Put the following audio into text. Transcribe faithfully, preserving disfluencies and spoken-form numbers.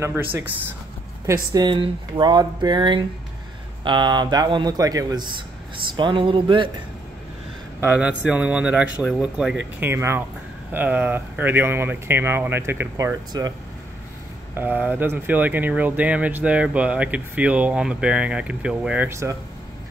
Number six piston rod bearing. Uh, that one looked like it was spun a little bit. Uh, that's the only one that actually looked like it came out, uh, or the only one that came out when I took it apart. So uh, it doesn't feel like any real damage there, but I could feel on the bearing, I can feel wear. So.